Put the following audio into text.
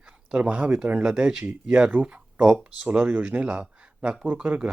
तर महावितरणला द्यायची. या roof top solar योजनेला नागपूरकर.